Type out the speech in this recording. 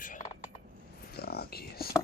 Tak jest.